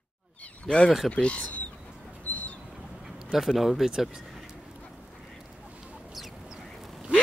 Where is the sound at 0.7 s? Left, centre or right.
Centre.